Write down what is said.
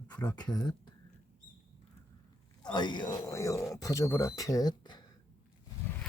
Bracket. 아유, 보조 bracket.